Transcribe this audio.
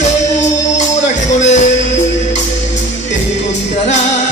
Segura que con él encontrarás.